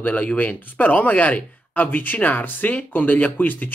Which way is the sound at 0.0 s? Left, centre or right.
Left.